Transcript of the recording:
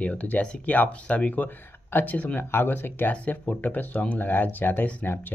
तो जैसे कि आप सभी को अच्छे समझ आगे से कैसे फोटो पे सॉन्ग लगाया जाता है स्नैपचैट।